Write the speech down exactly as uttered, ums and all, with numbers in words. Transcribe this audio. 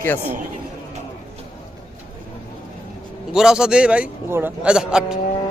কি আছে? গোড়া দে ভাই, গোড়া। আচ্ছা আট।